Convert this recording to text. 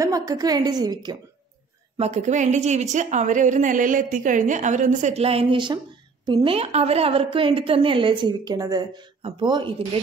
മക്കൾക്ക് വേണ്ടി ജീവിക്കും. മക്കൾക്ക് വേണ്ടി ജീവിച്ച് അവരെ ഒരു നിലയിൽ എത്തിക്കഴിഞ്ഞ് അവരൊന്ന് സെറ്റിലായതിനു ശേഷം പിന്നെ അവരവർക്ക് വേണ്ടി തന്നെയല്ലേ ജീവിക്കണത്. അപ്പോൾ ഇതിന്റെ.